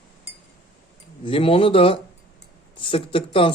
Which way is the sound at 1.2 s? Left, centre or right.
Left.